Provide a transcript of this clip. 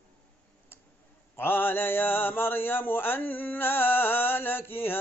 قال يا مريم أنى لك.